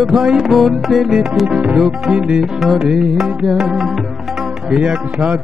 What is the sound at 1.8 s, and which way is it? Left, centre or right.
Music, centre.